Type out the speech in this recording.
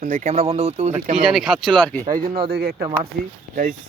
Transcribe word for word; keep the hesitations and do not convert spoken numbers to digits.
Camera বন্ধ করতে বলছি, কি জানি খাচ্ছিল আর কি, তাই জন্য ওদেরকে একটা মারছি গাইস।